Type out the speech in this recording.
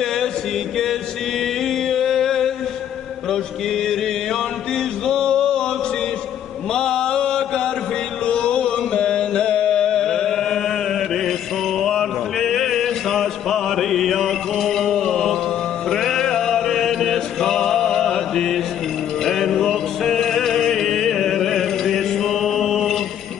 Ικεσίες προς Κύριον της δόξης μακαρ φιλούμενε. Έρησο αρθλήσας παριακό, φρέαρεν εσχάτης, εν δοξέ ιερευτιστού.